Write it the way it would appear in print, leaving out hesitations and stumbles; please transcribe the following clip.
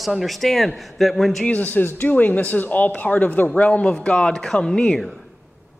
Understand that when Jesus is doing this is all part of the realm of God come near.